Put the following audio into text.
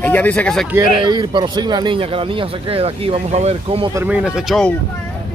Ella dice que se quiere ir, pero sin la niña, que la niña se queda aquí. Vamos a ver cómo termina ese show.